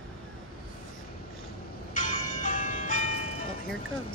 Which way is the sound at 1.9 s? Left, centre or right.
Left.